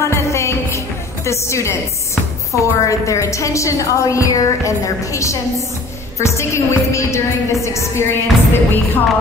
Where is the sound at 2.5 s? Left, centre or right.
Left.